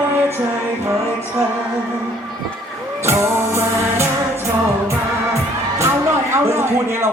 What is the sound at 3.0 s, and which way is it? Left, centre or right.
Music, right.